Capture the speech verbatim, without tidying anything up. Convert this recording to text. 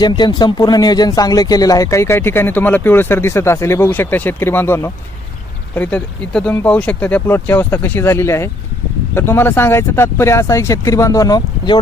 जेमतेम संपूर्ण नियोजन चांगलं केलेलं आहे. काही काही ठिकाणी तुम्हाला पिवळसर दिसत असेल, हे बघू शकता शेतकरी बांधवांनो. तर इथं इथं तुम्ही पाहू शकता त्या प्लॉटची अवस्था कशी झालेली आहे. तर तुम्हाला सांगायचं तात्पर्य असं आहे की शेतकरी बांधवांनो, जेवढं.